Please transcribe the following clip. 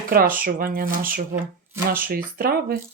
Прикрашування нашої страви.